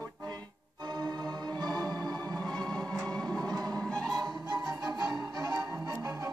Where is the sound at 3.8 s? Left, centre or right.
Centre.